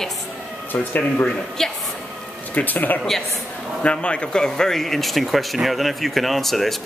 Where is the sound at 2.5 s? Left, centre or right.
Left.